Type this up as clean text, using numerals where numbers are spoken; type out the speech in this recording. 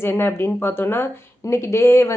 என்ன அப்படின்னு பார்த்தோன்னா, இன்றைக்கி டே.